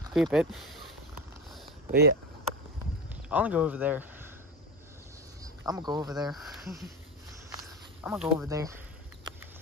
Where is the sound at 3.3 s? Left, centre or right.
Centre.